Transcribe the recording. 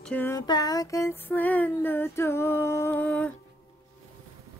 Turn back and slam the door.